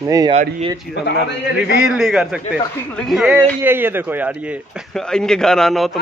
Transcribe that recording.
नहीं यार, ये चीज़ हम ना रिवील नहीं कर सकते। ये देखो यार, ये इनके घर आना हो तो।